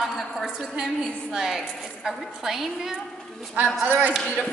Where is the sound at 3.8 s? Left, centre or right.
Right.